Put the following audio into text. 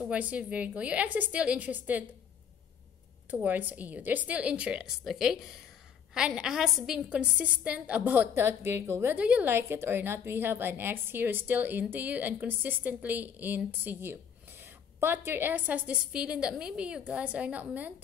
Towards you, Virgo. Your ex is still interested towards you. There's still interest, okay? And has been consistent about that, Virgo. Whether you like it or not, we have an ex here who's still into you and consistently into you. But your ex has this feeling that maybe you guys are not meant.